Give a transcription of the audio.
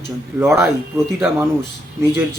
লড়াই প্রতিটা মানুষ নিজের।